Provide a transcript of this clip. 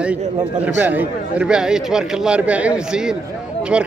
رباعي رباعي تبارك الله، رباعي وزين تبارك.